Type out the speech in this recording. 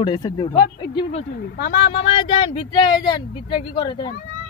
মামা মামা এই দেন ভিতরে, এই দেন ভিতরে কি করে দেন।